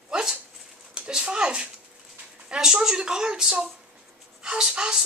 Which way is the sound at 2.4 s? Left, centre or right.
Centre.